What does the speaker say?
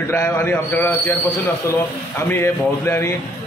Drive आनी आमच्या वांगडा चेअरपर्सन आसतलो. आमी हे भोंवतले आनी.